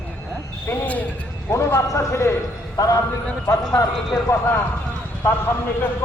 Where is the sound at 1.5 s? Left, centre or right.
Left.